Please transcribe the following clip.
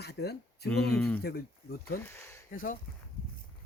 하든 준공영 주택을 놓든 해서.